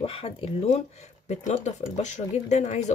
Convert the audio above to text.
بتوحد اللون، بتنظف البشرة جدا. عايزه.